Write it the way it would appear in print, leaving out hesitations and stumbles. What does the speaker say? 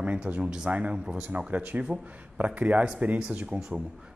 Ferramentas de um designer, um profissional criativo, para criar experiências de consumo.